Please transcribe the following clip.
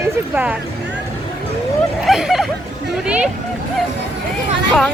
20 บาท ดูดิ ของ